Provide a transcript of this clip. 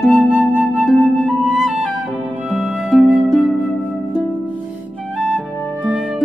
(no speech)